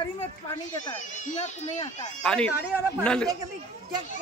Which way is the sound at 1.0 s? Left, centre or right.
Left.